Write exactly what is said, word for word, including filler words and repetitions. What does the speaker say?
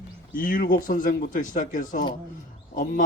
이율곡 선생부터 시작해서 엄마.